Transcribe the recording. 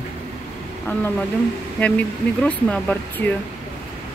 Anlamadım. Ya Migros mu abartıyor?